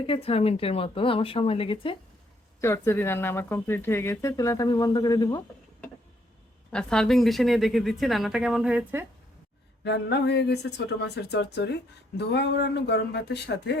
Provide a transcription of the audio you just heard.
থেকে 6 মিনিটের মতো আমার সময় লেগেছে। চচ্চড়ি রান্না আমার কমপ্লিট হয়ে গেছে। চুলাটা আমি বন্ধ করে দিব। আর সার্ভিং ডিশে নিয়ে দেখে দিচ্ছি রান্নাটা কেমন হয়েছে। রান্না হয়ে গেছে ছোট মাছের চচ্চড়ি, ধোয়া ওড়ানো গরম ভাতের সাথে।